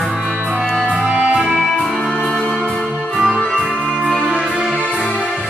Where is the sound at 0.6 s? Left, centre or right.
Centre.